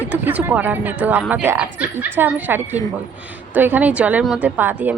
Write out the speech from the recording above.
কিন্তু কিছু করার নেই। তো আমাদের আজকে ইচ্ছা আমি শাড়ি কিনবই। তো এখানে জলের মধ্যে পা দিয়ে।